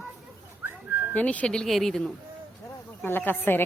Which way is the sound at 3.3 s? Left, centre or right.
Left.